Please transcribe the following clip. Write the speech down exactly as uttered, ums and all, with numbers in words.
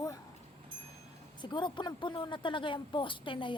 Siguro punong-puno na talaga yung poste na yan.